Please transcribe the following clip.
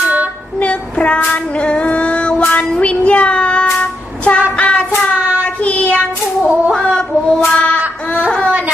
นึกพรานเนอวันวิญญา ชักอาชาเคียงคู่ผัว